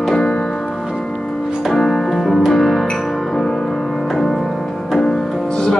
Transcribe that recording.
This is about